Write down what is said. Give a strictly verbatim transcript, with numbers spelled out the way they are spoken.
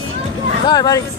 Sorry, buddy.